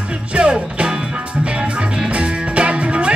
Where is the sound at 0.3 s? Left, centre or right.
Right.